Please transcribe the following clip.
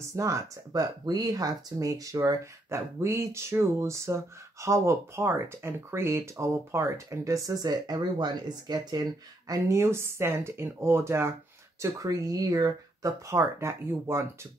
Not, but we have to make sure that we choose our part and create our part. And this is it. Everyone is getting a new stand in order to create the part that you want to.